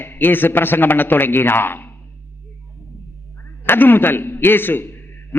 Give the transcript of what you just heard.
இயேசு பிரசங்கம் பண்ண தொடங்கினார். அது முதல் இயேசு.